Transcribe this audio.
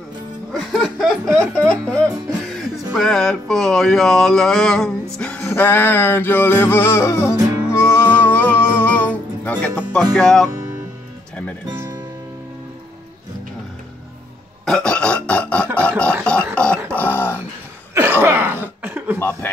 It's bad for your lungs and your liver. Oh. Now get the fuck out. 10 minutes. My